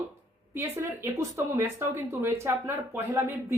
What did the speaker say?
PSL এর 21তম ম্যাচটাও কিন্তু রয়েছে আপনার 1 মে।